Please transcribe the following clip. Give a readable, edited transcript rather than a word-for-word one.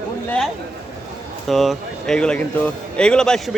তো এইগুলা কিন্তু, এইগুলো 2200।